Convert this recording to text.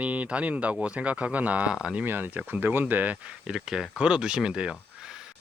다닌다고 생각하거나 아니면 이제 군데군데 이렇게 걸어 두시면 돼요.